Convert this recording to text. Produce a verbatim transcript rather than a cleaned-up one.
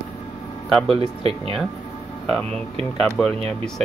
Kabel listriknya, uh, mungkin kabelnya bisa.